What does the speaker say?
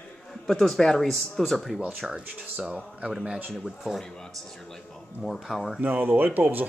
But those batteries, those are pretty well charged, so I would imagine it would pull 40 watts is your light bulb. More power. No, the light bulb's